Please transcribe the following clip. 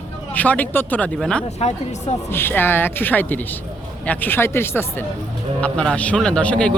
সঠিক তথ্যটা দিবে না? 137। 137, 137 চাচ্ছেন। আপনারা শুনলেন দর্শক, এই।